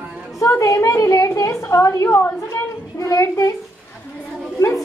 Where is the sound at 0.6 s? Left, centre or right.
Left.